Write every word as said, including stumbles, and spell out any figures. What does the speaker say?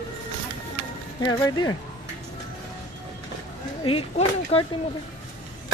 Yeah, right there. Eh, kuha ng cart mo to.